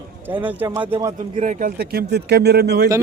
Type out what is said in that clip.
चॅनलच्या माध्यमातून गिरायकाला तर किमतीत कमी रमी होईल.